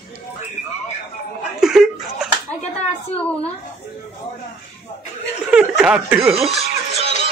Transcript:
ଆଉ କେତେବେଳେ ଆସିବ କହୁନ? କାଟିଦେଲୁ।